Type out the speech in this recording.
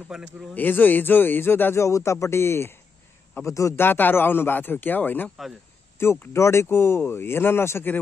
हिजो दाजु अब उतापट्टि अब त्यो दाताहरू आउनु भएको थियो क्या होइन, त्यो डढेको हेर्न नसकेर।